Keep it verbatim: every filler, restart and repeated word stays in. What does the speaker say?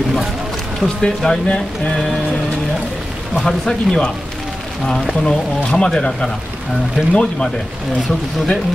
ます。そして来年、えーまあ、春先にはあこの浜寺から天王寺まで、えー、直通で。